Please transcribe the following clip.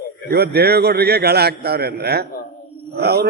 ಇವತ್ತು ದೇವೇಗೌಡರಿಗೆ ಗಾಳ ಹಾಕ್ತಾವ್ರೆ ಅಂದ್ರೆ ಅವರು.